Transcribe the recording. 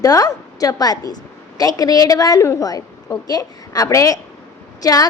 The chapatis. કંઈક રેડવાનું હોય, okay, આપણે ચા.